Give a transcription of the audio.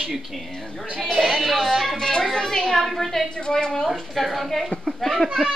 You can. We're going to sing happy birthday to Roy and Will. Does that sound okay? Ready?